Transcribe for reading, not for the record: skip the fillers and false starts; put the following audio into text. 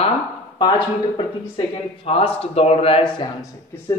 5 metre प्रति second fast दौड़ रहा है श्याम से। किससे?